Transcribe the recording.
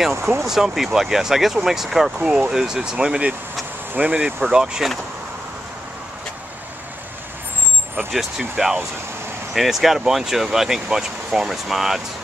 Cool to some people, I guess. I guess what makes the car cool is its limited production of just 2,000. And it's got a bunch of, I think, a bunch of performance mods.